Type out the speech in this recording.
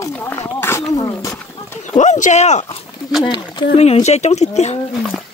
Quá chơi ạ. Mình dùng chơi trong thịt.